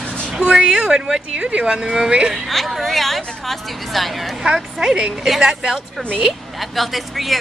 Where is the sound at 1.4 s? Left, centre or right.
Right.